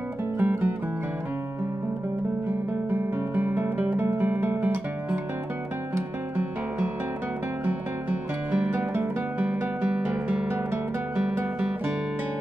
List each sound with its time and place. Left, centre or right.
0.4 s music: right
2.4 s music: right
5.9 s guitar: right
8.5 s music: right